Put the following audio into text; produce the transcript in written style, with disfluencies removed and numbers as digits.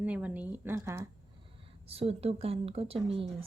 ในวันนี้นะคะ ส่วนตัวกันก็จะมี